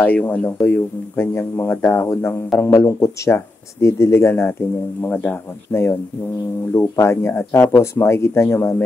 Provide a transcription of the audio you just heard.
Yung ano, yung kanyang mga dahon ng parang malungkot siya. Tapos didiligan natin yung mga dahon na yon, yung lupa niya. At tapos makikita nyo mamaya.